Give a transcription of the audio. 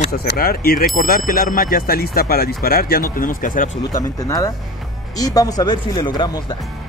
Vamos a cerrar y recordar que el arma ya está lista para disparar, ya no tenemos que hacer absolutamente nada. Y vamos a ver si le logramos dar.